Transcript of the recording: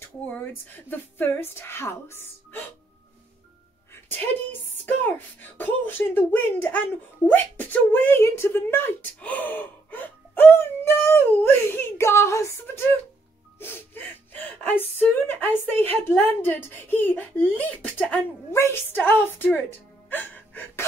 Towards the first house. Teddy's scarf caught in the wind and whipped away into the night. Oh no, he gasped. As soon as they had landed, he leaped and raced after it.